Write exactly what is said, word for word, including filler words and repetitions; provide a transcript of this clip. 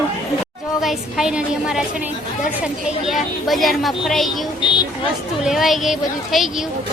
જો guys, finally અમારા છે ને દર્શન થઈ ગયા, બજારમાં ફરાઈ ગયું, વસ્તુ લેવાઈ ગઈ, બધું થઈ ગયું.